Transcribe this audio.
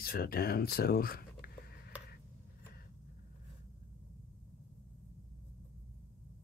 Fell down, so.